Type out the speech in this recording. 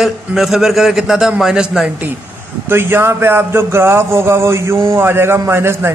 Favour के अंदर कितना था -90, तो यहाँ पे आप जो ग्राफ होगा वो यूं आ जाएगा -90।